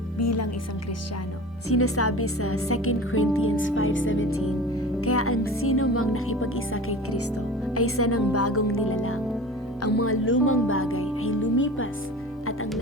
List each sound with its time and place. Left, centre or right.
0.2 s a woman's voice: left
1.7 s speech: left